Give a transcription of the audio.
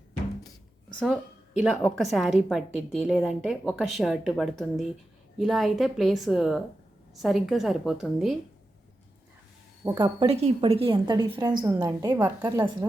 So ఇలా ఒక శారీ పట్టిద్ది, లేదంటే ఒక షర్ట్ పడుతుంది. ఇలా అయితే ప్లేస్ సరిగ్గా సరిపోతుంది. ఒకప్పటికి ఇప్పటికి ఎంత డిఫరెన్స్ ఉందంటే వర్కర్లు అసలు.